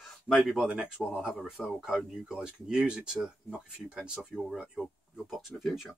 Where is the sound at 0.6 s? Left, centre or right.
Centre.